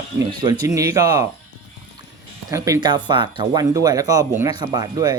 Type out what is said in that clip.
นี่ส่วนชิ้นนี้ก็ ทั้งเป็นกาฝากเถาวัลย์ด้วย แล้วก็บ่วงนาคบาทด้วย